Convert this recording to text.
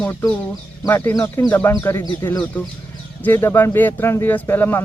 મોટું માટી નાખીને દબાણ કરી દીધેલું હતું, જે દબાણ 2-3 દિવસ પહેલાં.